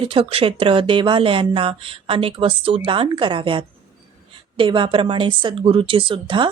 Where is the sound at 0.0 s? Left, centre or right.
Right.